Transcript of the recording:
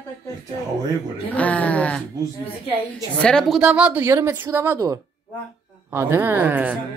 İşte havaya göre. Ha. Buz gibi. Sera bu kadar vardır. Yarım metre şu kadar vardır. Var. Ha, değil mi?